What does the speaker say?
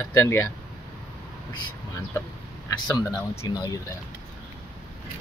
Dan dia. Wih, mantep. Asem tenan wong Cina iki.